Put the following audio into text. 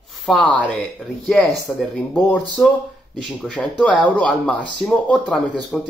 Fare richiesta del rimborso di 500 euro al massimo o tramite sconti.